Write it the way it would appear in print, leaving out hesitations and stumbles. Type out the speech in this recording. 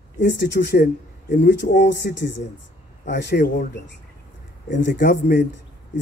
Institution in which all citizens are shareholders and the government.